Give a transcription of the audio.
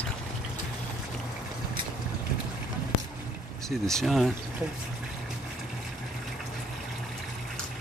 See the shine.